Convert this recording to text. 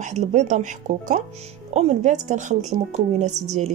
واحد البيضة محكوكه، ومن بعد كنخلط المكونات ديالي.